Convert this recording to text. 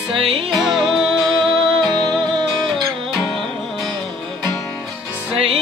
सैया।